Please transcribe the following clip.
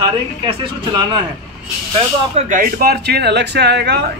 रहे हैं कि कैसे इसको चलाना है। पहले तो आपका गाइड बार चेन अलग से आएगा।